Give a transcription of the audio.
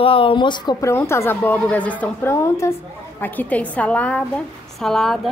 O almoço ficou pronto, as abóboras estão prontas. Aqui tem salada, salada.